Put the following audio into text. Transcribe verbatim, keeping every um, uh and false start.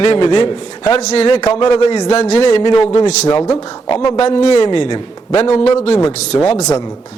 Mi diyeyim. Her şeyle kamerada izleneceğine emin olduğum için aldım. Ama ben niye eminim? Ben onları duymak istiyorum abi senden.